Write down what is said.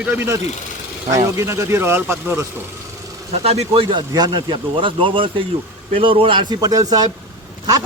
Metre બી નથી આ યોગીનગરથી royal પાર્કનો રસ્તો, છતાં બી કોઈ ધ્યાન નથી આપતું. વર્ષ દોઢ વર્ષ થઈ ગયું. પેલો રોડ આરસી પટેલ સાહેબ ખાત.